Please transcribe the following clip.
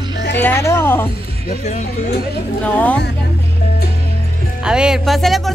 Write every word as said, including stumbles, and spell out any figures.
Claro. ¿Ya tienen el tuyo? No. A ver, pásale por